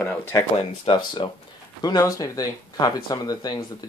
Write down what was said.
Techland and stuff, so who knows, maybe they copied some of the things that the